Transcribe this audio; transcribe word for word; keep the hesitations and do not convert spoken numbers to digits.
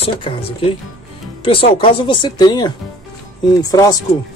Sua casa, ok? Pessoal, caso você tenha um frasco.